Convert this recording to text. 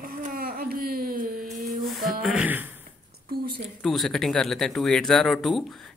हाँ, अभी होगा 2 से। 2 से कटिंग कर लेते हैं, 2 8 ज़ार और 2।